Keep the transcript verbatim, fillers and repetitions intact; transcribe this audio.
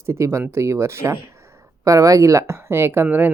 ಸ್ಥಿತಿ ಬಂತು ಈ ವರ್ಷ. ಪರವಾಗಿಲ್ಲ, ಯಾಕಂದರೆ.